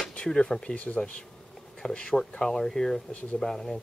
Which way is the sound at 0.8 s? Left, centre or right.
Left.